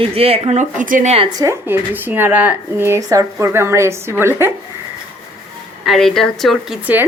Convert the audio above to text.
এই যে এখনো কিচেনে আছে, এই যে সিঙ্গারা নিয়ে সার্ভ করবে আমরা এসছি বলে। আর এটা হচ্ছে ওর কিচেন।